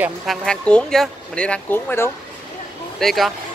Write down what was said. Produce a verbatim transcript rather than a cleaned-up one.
Thang thang cuốn chứ, mình đi thang cuốn mới đúng. Đi con.